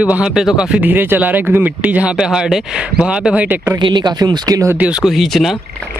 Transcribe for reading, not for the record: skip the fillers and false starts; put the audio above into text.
वहाँ पे तो काफ़ी धीरे चला रहा है क्योंकि मिट्टी जहाँ पे हार्ड है वहाँ पे भाई ट्रैक्टर के लिए काफ़ी मुश्किल होती है उसको खींचना।